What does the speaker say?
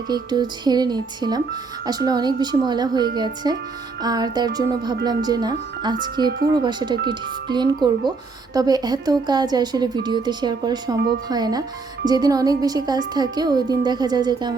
একটু ঝেড়ে নিচ্ছিলাম, আসলে অনেক বেশি ময়লা হয়ে গেছে। আর তার জন্য ভাবলাম যে না, আজকে পুরো বাসাটাকে ডিপ ক্লিন করব। তবে এত কাজ আসলে ভিডিওতে শেয়ার করা সম্ভব হয় না। যেদিন অনেক বেশি কাজ থাকে ওই দিন দেখা যায় যে।